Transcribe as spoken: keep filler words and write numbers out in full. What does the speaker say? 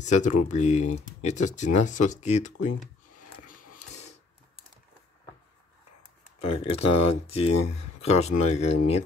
пятьдесят рублей. Это цена со скидкой. Так, это красная.